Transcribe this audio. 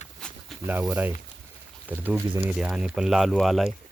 लावर आहे. तर दोघी जणी द्या आणि पण लालू आलाय.